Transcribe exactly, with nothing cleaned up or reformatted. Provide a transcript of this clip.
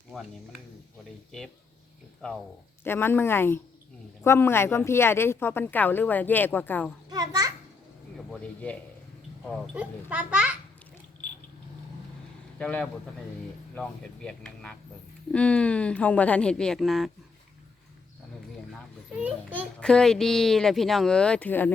งวดนี้มันบ่ได้เจ็บคือเก่า แต่มันเมื่อย อืม ความเมื่อยความเพลียได้พอปันเก่าหรือว่าแย่กว่าเก่า มันก็บ่ได้แย่พอก็เลย เจ้าแล้วบ่ทันได้ลองเฮ็ดเวียกหนักๆเบิ่ง อืมห้องบ่ทันเฮ็ดเวียกหนัก ทันเฮ็ดเวียกหนักบ่สิเมื่อย เคยดีแหละพี่น้องเอ้ยถือ